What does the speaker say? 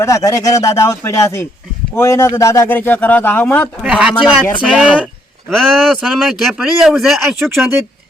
બધા ઘરે ઘરે દાદાઓ જ પડ્યા છે. કોઈના તો દાદા ઘરે ચો કરવા જાવ મત. સાચી વાત છે. હવે સનમાં ઘેર પડી જવું છે અને સુખ શાંતિ.